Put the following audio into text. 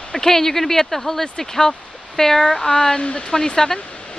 Okay, and you're going to be at the Holistic Health Fair on the 27th?